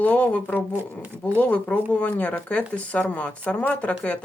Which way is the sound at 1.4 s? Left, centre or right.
Left.